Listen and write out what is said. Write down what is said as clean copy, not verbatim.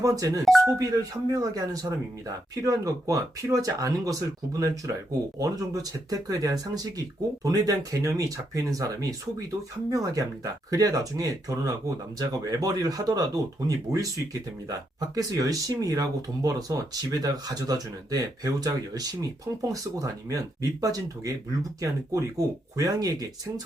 번째는 소비를 현명하게 하는 사람입니다. 필요한 것과 필요하지 않은 것을 구분할 줄 알고 어느 정도 재테크에 대한 상식이 있고 돈에 대한 개념이 잡혀있는 사람이 소비도 현명하게 합니다. 그래야 나중에 결혼하고 남자가 외벌이를 하더라도 돈이 모일 수 있게 됩니다. 밖에서 열심히 일하고 돈 벌어서 집에다가 가져다 주는데 배우자가 열심히 펑펑 쓰고 다니면 밑 빠진 독에 물 붓게 하는 꼴이고 고양이에게 생선